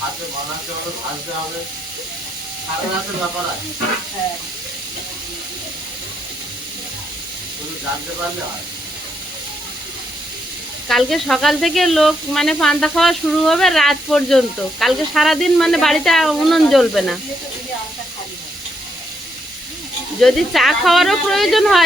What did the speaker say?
হাতে বানাতে হবে, ভাজতে হবে, সারা রাতের ব্যাপার আছে। শুধু জানতে পারলে হয়। কালকে সকাল থেকে লোক মানে পান্তা খাওয়া শুরু হবে রাত পর্যন্ত। কালকে সারাদিন মানে বাড়িতে উনুন জ্বলবে না। যদি চা খাওয়ারও প্রয়োজন হয়।